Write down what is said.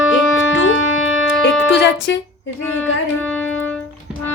একটু একটু যাচ্ছে রে গা রে।